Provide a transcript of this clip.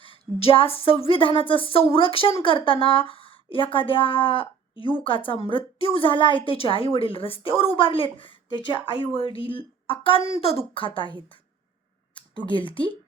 ज्या संविधानाचं संरक्षण करताना एखाद्या युवकाचा मृत्यू झाला आहे, त्याचे आई वडील रस्त्यावर उभारलेत, त्याचे आई वडील अकांत दुःखात आहेत. तू गेलती?